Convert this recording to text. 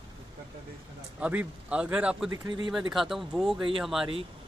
अभी अगर आपको दिख नहीं रही, मैं दिखाता हूँ, वो गई हमारी।